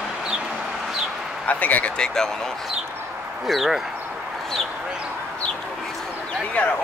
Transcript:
I think I could take that one on. Yeah, right. You got an